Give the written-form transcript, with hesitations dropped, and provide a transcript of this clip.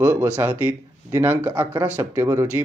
ब वसाहतीत दिनांक 11 सप्टेंबर रोजी.